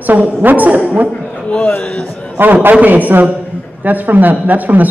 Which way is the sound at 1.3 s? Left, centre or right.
Left.